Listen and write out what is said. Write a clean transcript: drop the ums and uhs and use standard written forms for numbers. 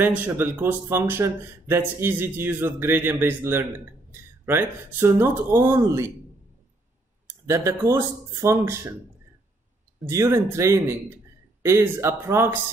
Differentiable cost function that's easy to use with gradient-based learning, right? So not only that the cost function during training is a proxy.